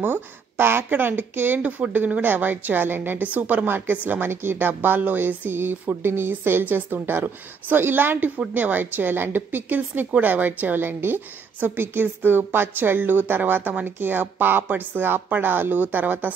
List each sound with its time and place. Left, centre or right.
0.0 s speech: right